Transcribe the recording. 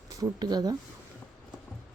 Food కదా.